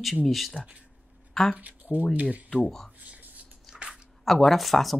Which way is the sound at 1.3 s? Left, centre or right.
Centre.